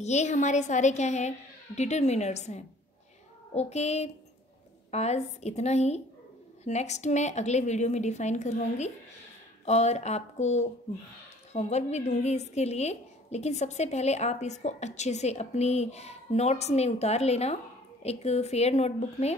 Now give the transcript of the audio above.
ये हमारे सारे क्या हैं, डिटरमिनर्स हैं। ओके, आज इतना ही। नेक्स्ट मैं अगले वीडियो में डिफाइन करवाऊंगी और आपको होमवर्क भी दूंगी इसके लिए। लेकिन सबसे पहले आप इसको अच्छे से अपनी नोट्स में उतार लेना, एक फेयर नोटबुक में।